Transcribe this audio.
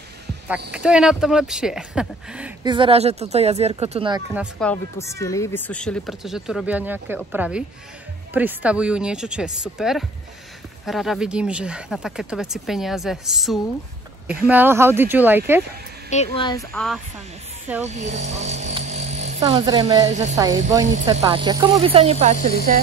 Tak kto je na tom lepšie? Vyzerá, že toto jazierko tu na schvál vypustili, vysušili, pretože tu robia nejaké opravy. Pristavujú niečo, čo je super. Rada vidím, že na takéto veci peniaze sú. Mel, how did you like it? It was awesome. It's so beautiful. Samozrejme, že sa jej Bojnice páčia. Komu by sa nepáčili, že?